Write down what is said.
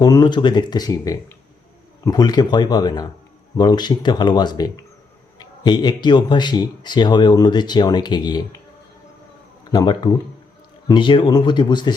অন্য চোখে দেখতে শিখবে। ভুলকে ভয় পাবে না, বরং শিখতে ভালোবাসবে। এই একটি অভ্যাসই সে হবে অন্যদের চেয়ে অনেক এগিয়ে। নাম্বার 2, নিজের অনুভূতি বুঝতে।